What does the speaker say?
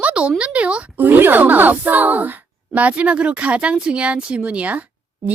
엄마도 없는데요. 우리도 엄마 없어. 마지막으로 가장 중요한 질문이야.